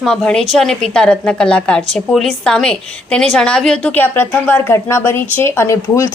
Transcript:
ભણે છે અને પિતા રત્ન કલાકાર છે. પોલીસ સામે તેને જણાવ્યું હતું કે આ પ્રથમવાર ઘટના બની છે અને ભૂલ.